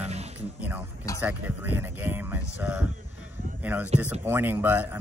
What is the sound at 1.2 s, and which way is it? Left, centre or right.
Speech, centre.